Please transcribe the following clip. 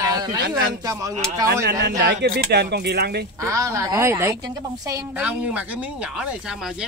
Lấy lên cho mọi người coi. Anh để cái phía trên con kỳ lân đi. Là để trên cái bông sen đi. Không, nhưng mà cái miếng nhỏ này sao mà.